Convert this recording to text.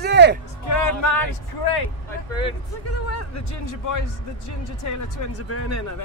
Is it? It's good, man. It's great. I burned. Look at the weather. The ginger boys, the ginger Taylor twins are burning, I think.